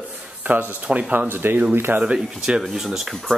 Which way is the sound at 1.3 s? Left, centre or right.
Right.